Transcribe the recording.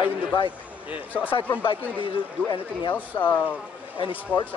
Riding the bike. Yeah. So aside from biking, do you do anything else? Any sports?